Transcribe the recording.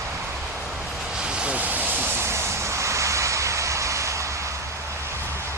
Шукай.